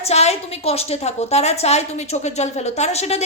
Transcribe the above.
চায় তুমি কষ্টে থাকো, তারা চায় তুমি চোখের জল ফেলো, তারা সেটা।